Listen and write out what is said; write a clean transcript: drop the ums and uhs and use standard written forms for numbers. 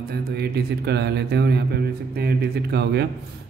हैं तो 8 डिजिट का डाल लेते हैं और यहाँ पे आप देख सकते हैं 8 डिजिट का हो गया।